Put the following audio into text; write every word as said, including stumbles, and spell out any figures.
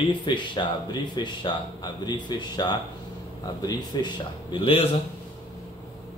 Fechar, abrir, fechar, abrir, fechar, abrir, fechar, beleza?